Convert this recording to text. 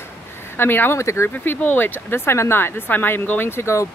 I mean, I went with a group of people, which this time I'm not. This time I am going to go